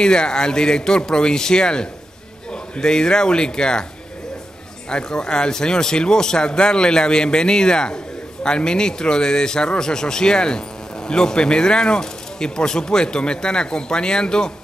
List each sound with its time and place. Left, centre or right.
0.0 s a man's voice: centre
4.8 s a man's voice: centre